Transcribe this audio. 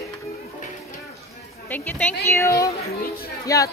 Thank you, thank you. Yeah.